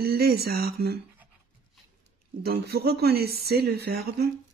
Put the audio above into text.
Les armes. Donc, vous reconnaissez le verbe.